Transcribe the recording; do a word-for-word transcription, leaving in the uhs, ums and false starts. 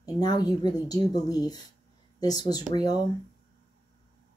And now you really do believe this was real.